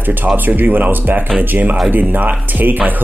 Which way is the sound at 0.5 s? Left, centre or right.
Right.